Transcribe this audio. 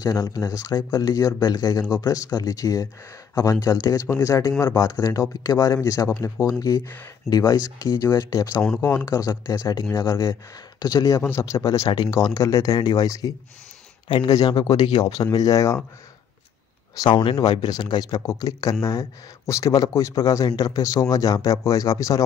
Channel पर subscribe कर लीजिए और बेल के आइकन को प्रेस कर लीजिए। अब हम चलते हैं इस फ़ोन की सेटिंग में और बात करते हैं टॉपिक के बारे में, जिसे आप अपने फ़ोन की डिवाइस की जो है टैप साउंड को ऑन कर सकते हैं सेटिंग में जाकर के। तो चलिए अपन सबसे पहले सेटिंग को ऑन कर लेते हैं डिवाइस की। एंड गाइस यहाँ पे आपको देखिए ऑप्शन मिल जाएगा sound and vibration का, इस पर आपको क्लिक करना है। उसके बाद आपको इस प्रकार से इंटरफेस होगा जहाँ पे आपको गाइस काफ़ी सारे।